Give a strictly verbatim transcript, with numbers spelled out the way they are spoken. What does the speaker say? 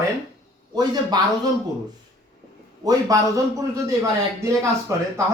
ওই যে বারো জন পুরুষ, ওই বারো জন পুরুষ যদি এবার একদিনে কাজ করে তাহলে।